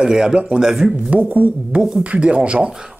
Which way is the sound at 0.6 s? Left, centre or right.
Centre.